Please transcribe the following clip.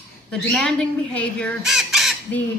The demanding behavior, the